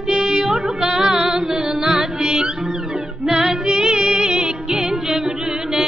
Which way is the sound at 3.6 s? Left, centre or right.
Centre.